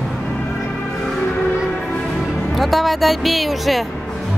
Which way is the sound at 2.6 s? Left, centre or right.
Centre.